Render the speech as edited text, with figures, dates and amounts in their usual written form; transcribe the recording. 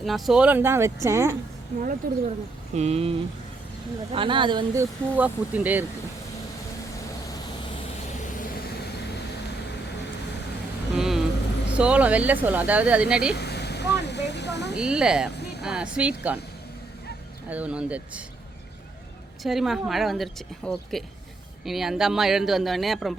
நான் சோளம் தான் வச்சேன். முளை துருது பாருங்க. ஆனால் அது வந்து பூவாக பூத்துட்டே இருக்கு. சோளம், வெள்ளை சோளம். அதாவது அது என்னடி? இல்லை, ஸ்வீட் கார்ன். அது ஒன்று வந்துருச்சு. சரிம்மா, மழை வந்துருச்சு. ஓகே, இனி அந்த அம்மா எழுந்து வந்தோடனே அப்புறம்.